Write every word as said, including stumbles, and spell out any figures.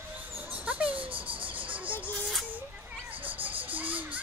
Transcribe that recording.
Puppy. ఎంత cute ఉంది.